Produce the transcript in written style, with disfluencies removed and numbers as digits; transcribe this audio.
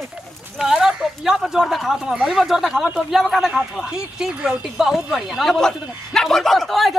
नारा टोपिया पर जोर दिखावत हूं, भाई पर जोर दिखावा, टोपिया पर का दिखावत हूं? ठीक ठीक बुढ़ऊ, ठीक, बहुत बढ़िया। ना बोला। ना बोल, बोल। तो।